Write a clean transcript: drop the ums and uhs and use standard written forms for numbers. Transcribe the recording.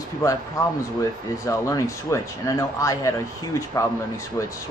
People have problems with is learning switch, and I know I had a huge problem learning switch.